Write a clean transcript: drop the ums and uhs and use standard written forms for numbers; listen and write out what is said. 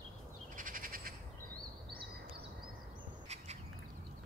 (no speech)